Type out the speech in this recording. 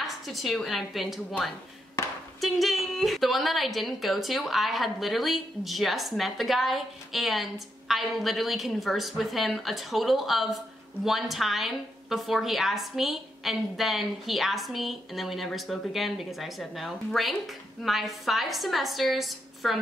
Asked to 2 and I've been to 1. Ding ding! The one that I didn't go to, I had literally just met the guy and I literally conversed with him a total of 1 time before he asked me, and then he asked me, and then we never spoke again because I said no. Rank my 5 semesters from